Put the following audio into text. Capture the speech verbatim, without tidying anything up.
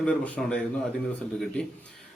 ഒരു പ്രശ്നം ഉണ്ടായിരുന്നു, അതിന് റിസൾട്ട് കിട്ടി.